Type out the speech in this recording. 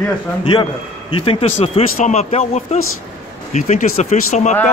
Yes, I'm doing that. You think this is the first time I've dealt with this? Do you think it's the first time I've dealt